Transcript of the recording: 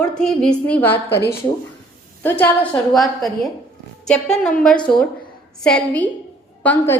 16થી 20ની વાત કરીશું. તો ચાલો શરૂઆત કરીએ. Chapter number 16, Selvi Pankaj.